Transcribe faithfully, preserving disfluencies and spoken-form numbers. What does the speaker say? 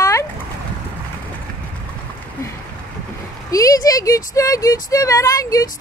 İyice güçlü, güçlü Beren, güçlü.